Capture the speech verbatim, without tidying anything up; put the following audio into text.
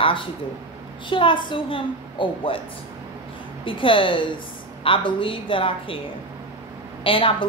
I should do. Should I sue him or what? Because I believe that I can. And I believe.